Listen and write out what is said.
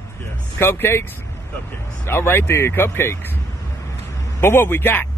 Yes. Cupcakes? Cupcakes. All right then, cupcakes. But what we got?